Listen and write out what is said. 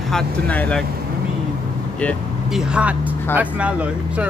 Hot tonight, like, I mean, yeah. He hot. Hot. That's not low. Sure.